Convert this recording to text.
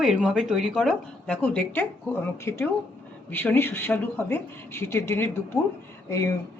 এরমভাবে তৈরি করো, দেখো দেখতে খেতেও ভীষণই সুস্বাদু হবে। শীতের দিনের দুপুর এই।